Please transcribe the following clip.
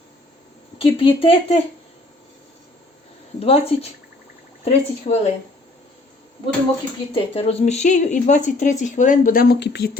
Кип'ятити 20-30 хвилин. Будемо кип'ятити. Розмішаю і 20-30 хвилин будемо кип'ятити.